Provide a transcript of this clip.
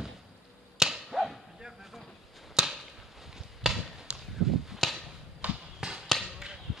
Fais gaffe, attends.